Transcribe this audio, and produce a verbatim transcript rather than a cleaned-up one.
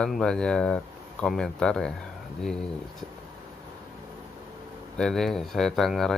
Banyak komentar ya di ini saya Tangara.